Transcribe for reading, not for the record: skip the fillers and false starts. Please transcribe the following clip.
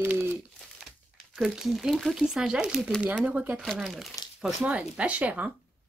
Une coquille Saint-Jacques, je l'ai payée 1,89 €. Franchement, elle n'est pas chère, hein.